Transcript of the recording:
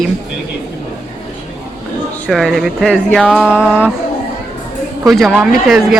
Şöyle bir tezgah. Kocaman bir tezgah.